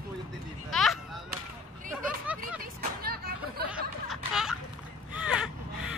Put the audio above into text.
Po yung deliver. Salamat po. 3 days, 3 days muna.